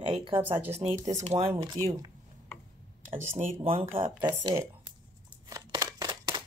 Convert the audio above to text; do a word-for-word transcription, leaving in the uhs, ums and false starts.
Eight cups. I just need this one with you. I just need one cup. That's it.